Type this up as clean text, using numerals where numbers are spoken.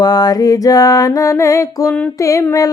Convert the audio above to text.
ವಾರಿಜಾನನೆ ಕುಂತಿ.